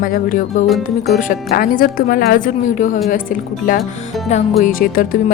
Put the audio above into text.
माझ्या व्हिडिओ बघून तुम्ही करू शकता. आणि जर तुम्हाला अजून व्हिडिओ हवे असतील कुठल्या रांगोळीचे, तर तुम्ही.